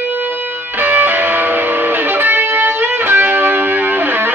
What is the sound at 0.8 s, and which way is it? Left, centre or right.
Music, right.